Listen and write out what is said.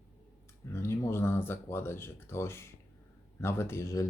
No nie można zakładać, że ktoś, nawet jeżeli